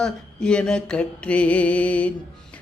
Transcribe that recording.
என கற்றேன்.